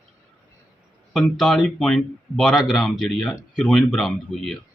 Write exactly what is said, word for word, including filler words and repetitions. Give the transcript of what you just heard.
پنتالی پوائنٹ باراں گرام جیہڑی آ ہیروئن برآمد ہوئی آ۔